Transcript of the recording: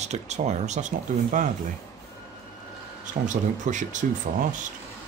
Tyres, that's not doing badly. As long as I don't push it too fast.